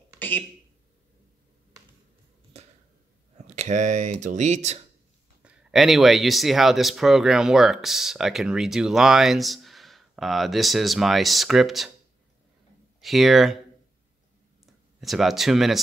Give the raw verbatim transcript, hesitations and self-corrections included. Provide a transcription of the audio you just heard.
P. Okay, delete. Anyway, you see how this program works. I can redo lines. Uh, this is my script here. It's about two minutes.